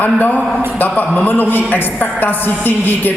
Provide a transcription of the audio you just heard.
Anda dapat memenuhi ekspektasi tinggi.